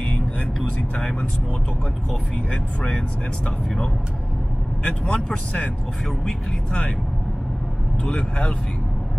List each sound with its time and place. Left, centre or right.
2.5 s speech: left
4.8 s speech: left
8.0 s speech: left